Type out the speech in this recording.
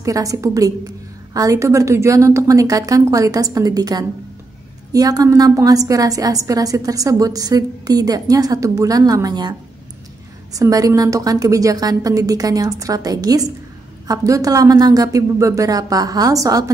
Aspirasi publik. Hal itu bertujuan untuk meningkatkan kualitas pendidikan. Ia akan menampung aspirasi-aspirasi tersebut setidaknya satu bulan lamanya. Sembari menentukan kebijakan pendidikan yang strategis, Abdul telah menanggapi beberapa hal soal.